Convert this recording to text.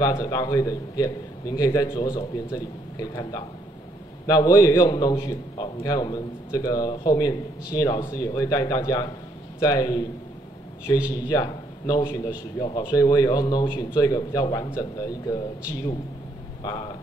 发者大会的影片，您可以在左手边这里可以看到。那我也用 Notion，好，你看我们这个后面心怡老师也会带大家再学习一下 Notion 的使用，哈，所以我也用 Notion 做一个比较完整的一个记录，把。